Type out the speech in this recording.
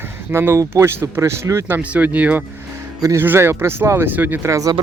На Нову почту пришлють нам сьогодні його. Верніше, вже його прислали, сьогодні треба забрати.